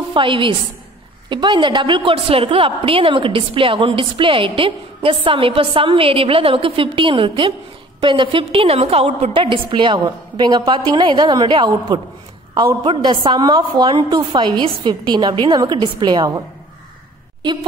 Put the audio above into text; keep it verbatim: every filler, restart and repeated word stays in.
Five is. இப்போ இந்த double கோட்ஸில் இருக்கிறது அப்படியே நமக்கு டிஸ்பிளே ஆகும். டிஸ்பிளே ஆகிட்டு இங்கே சம், இப்போ சம் வேரியபிளாக நமக்கு ஃபிஃப்டீன் இருக்குது. இப்போ இந்த ஃபிஃப்டீன் நமக்கு அவுட்புட்டாக டிஸ்பிளே ஆகும். இப்போ இங்கே பார்த்தீங்கன்னா இதான் நம்மளுடைய output. Output the sum of one to five is fifteen அப்படின்னு நமக்கு டிஸ்பிளே ஆகும். இப்போ.